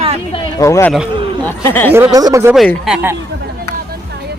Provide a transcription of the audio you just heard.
Oo nga, no? Ang hirap kasi magsabay.